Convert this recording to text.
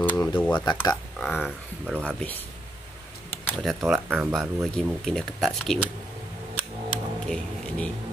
Dua takak baru habis. Kalau dia tolak, baru lagi mungkin dia ketat sikit kot. Okey, ini.